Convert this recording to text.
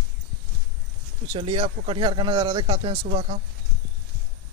तो चलिए आपको कटिहार का नज़ारा दिखाते हैं सुबह का।